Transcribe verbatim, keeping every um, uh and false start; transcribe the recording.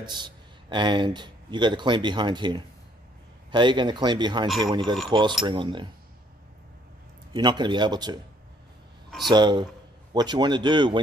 And you got to clean behind here. How are you gonna clean behind here when you got a coil spring on there? You're not gonna be able to. So what you wanna do when